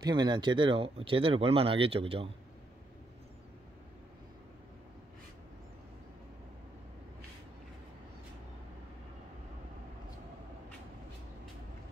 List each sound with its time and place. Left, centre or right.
0.0 s speech: centre